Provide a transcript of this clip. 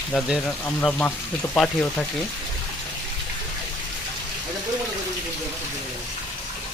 যাদের আমরা মাছ কিন্তু পাঠিয়েও থাকি।